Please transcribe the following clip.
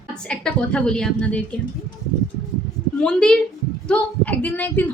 একটা কথা বলি আপনাদেরকে, মন্দির তো একদিন না একদিন।